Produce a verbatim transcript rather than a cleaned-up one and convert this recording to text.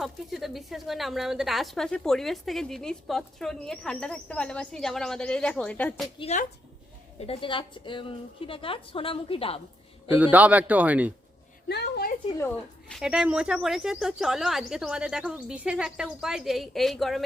সব কিছুতে বিশ্বাস করি না, আমরা আমাদের আশপাশে পরিবেশ থেকে জিনিসপত্র নিয়ে ঠান্ডা থাকতে ভালোবাসি। যেমন আমাদের এই দেখো, এটা হচ্ছে কি গাছ? এটা হচ্ছে গাছ, কি গাছ? সোনামুখী ডাব। কিন্তু ডাব একটাও হয়নি। না, হয়েছিল, এটাই মোচা পড়েছে। তো চলো আজকে তোমাদের দেখাবো বিশেষ একটা উপায় যে এই গরমে।